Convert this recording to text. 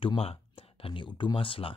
duma lane u duma sla.